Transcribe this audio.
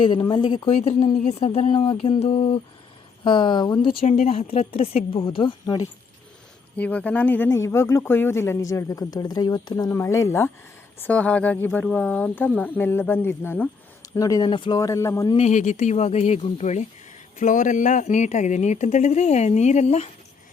ಇದನ್ನು ಮಲ್ಲಿಗೆ ಕೊಯ್ದರೆ ನನಗೆ ಸಾಧಾರಣವಾಗಿ ಒಂದು ಚೆಂಡಿನ ಹತ್ರ ಹತ್ರ ಸಿಗಬಹುದು ನೋಡಿ. ಇವಾಗ ನಾನು ಇದನ್ನು ಇವಾಗಲೂ ಕೊಯ್ಯೋದಿಲ್ಲ, ನಿಜ ಹೇಳಬೇಕು ಅಂತ ಹೇಳಿದ್ರೆ. ಇವತ್ತು ನಾನು ಮಳೆ ಇಲ್ಲ, ಸೊ ಹಾಗಾಗಿ ಬರುವ ಅಂತ ಮೆಲ್ಲ ಬಂದಿದ್ದು ನಾನು. ನೋಡಿ, ನನ್ನ ಫ್ಲೋರೆಲ್ಲ ಮೊನ್ನೆ ಹೇಗಿತ್ತು, ಇವಾಗ ಹೇಗುಂಟು ಹೇಳಿ. ಫ್ಲೋರೆಲ್ಲ ನೀಟಾಗಿದೆ. ನೀಟ್ ಅಂತ ಹೇಳಿದರೆ ನೀರೆಲ್ಲ.